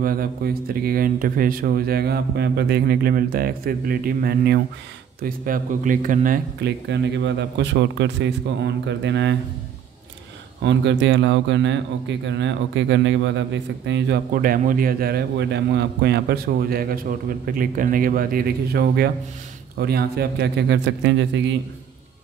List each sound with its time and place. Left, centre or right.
0.0 s a man's voice: right
10.6 s a man's voice: right